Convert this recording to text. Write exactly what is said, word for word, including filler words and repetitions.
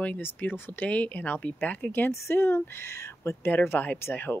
This beautiful day, and I'll be back again soon with better vibes, I hope.